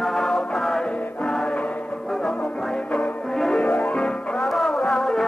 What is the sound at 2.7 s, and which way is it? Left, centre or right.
Music, left.